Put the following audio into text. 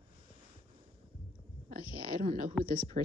Okay, I don't know who this person